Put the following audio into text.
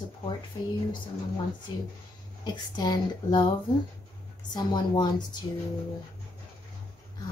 Support for you. Someone wants to extend love. Someone wants to